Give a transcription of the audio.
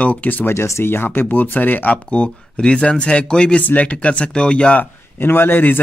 हो किस वजह से। यहाँ पे बहुत सारे आपको रीजंस है, कोई भी सिलेक्ट कर सकते हो या इन वाले रीजन।